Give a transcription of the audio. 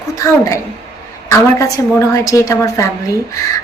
কোথাও নাই। আমার কাছে মনে হয় যে এটা আমার ফ্যামিলি।